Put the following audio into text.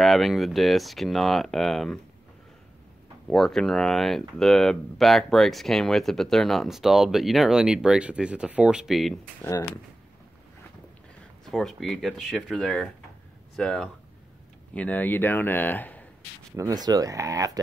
Grabbing the disc and not working right. The back brakes came with it, but they're not installed. But you don't really need brakes with these. It's a 4-speed. It's 4-speed. Got the shifter there. So, you know, you don't necessarily have to